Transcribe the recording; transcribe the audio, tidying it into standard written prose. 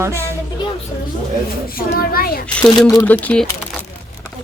Beğendim biliyor musunuz? Şu mor var ya. Şöl'ün buradaki.